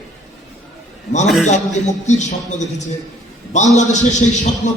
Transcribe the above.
মানব জাতি যে মুক্তির স্বপ্ন দেখেছে, বাংলাদেশে সেই স্বপ্ন।